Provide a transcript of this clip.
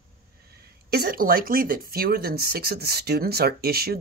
Is it likely that fewer than 6 of the students are issued